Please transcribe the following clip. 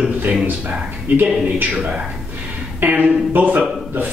Things back. You get nature back. And both the